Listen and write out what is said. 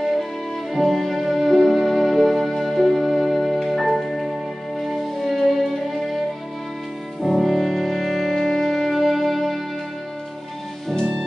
(no speech)